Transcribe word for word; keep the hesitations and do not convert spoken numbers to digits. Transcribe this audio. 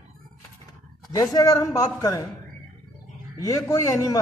जैसे अगर हम बात करें, ये कोई एनिमल।